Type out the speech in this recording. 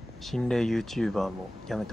心霊 YouTuber もやめた。